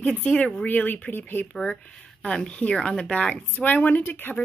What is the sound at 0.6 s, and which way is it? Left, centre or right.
Speech, left.